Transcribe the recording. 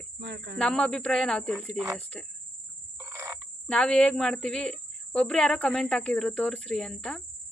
ನಮ್ಮ ಅಭಿಪ್ರಾಯ ನಾವು ತಿಳಿಸಿದ್ದೀವಿ ಅಷ್ಟೆ. ನಾವು ಹೇಗೆ ಮಾಡ್ತೀವಿ, ಒಬ್ರು ಯಾರೋ ಕಮೆಂಟ್ ಹಾಕಿದ್ರು ತೋರಿಸ್ರಿ ಅಂತ.